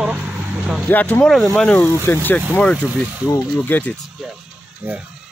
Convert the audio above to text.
Yeah, tomorrow the money you can check. Tomorrow it will be, you get it. Yeah. Yeah.